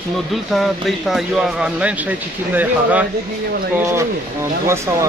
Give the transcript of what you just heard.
نو دلته دوی ته یو هغه انلاین شی چې کوم دی هغه په 200.